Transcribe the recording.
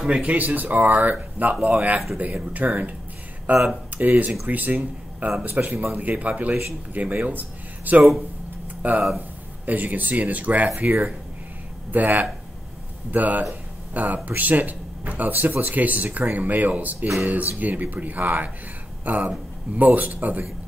Many cases are not long after they had returned. It is increasing, especially among the gay population, gay males. So, as you can see in this graph here, that the percent of syphilis cases occurring in males is going to be pretty high. Most of the